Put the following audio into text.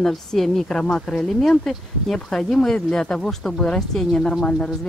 Все микро-макроэлементы, необходимые для того, чтобы растения нормально развивались.